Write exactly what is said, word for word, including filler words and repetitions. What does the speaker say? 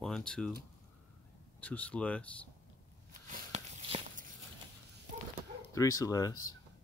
One, two, two Celeste, three Celeste.